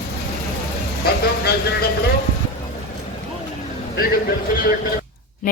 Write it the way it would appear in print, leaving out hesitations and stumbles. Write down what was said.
పంతం కాల్చినప్పుడు మీకు తెలిసిన వ్యక్తులు.